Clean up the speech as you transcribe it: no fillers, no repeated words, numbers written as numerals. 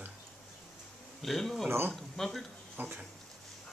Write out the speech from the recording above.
לי לא. לא? מה פתאום? אוקיי.